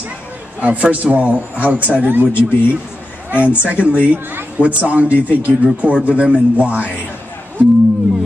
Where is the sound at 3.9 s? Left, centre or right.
Right.